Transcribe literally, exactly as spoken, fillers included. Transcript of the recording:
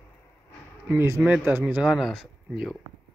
Mis metas, mis ganas, yo.